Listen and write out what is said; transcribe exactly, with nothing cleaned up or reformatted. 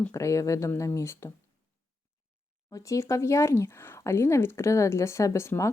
Краєвидом на місто. У цій кав'ярні Аліна відкрила для себе смак.